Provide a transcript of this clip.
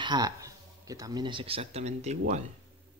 Ha, que también es exactamente igual.